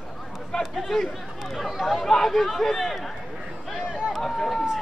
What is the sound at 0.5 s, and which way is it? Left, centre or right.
Speech, centre.